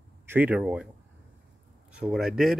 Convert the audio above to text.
Treater oil. So what I did